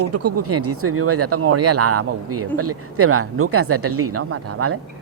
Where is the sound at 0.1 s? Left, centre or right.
Right.